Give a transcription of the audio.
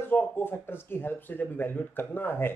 और कोफैक्टर्स की हेल्प से जब इवैल्यूएट करना है।